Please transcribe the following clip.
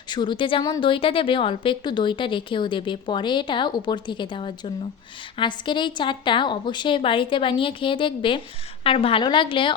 শুরুতে যেমন দইটা দেবে, অল্প একটু দইটা রেখেও দেবে পরে এটা উপর থেকে দেওয়ার জন্য। আজকের এই চাটটা অবশ্যই বাড়িতে বানিয়ে খেয়ে দেখবে, আর ভালো লাগলে।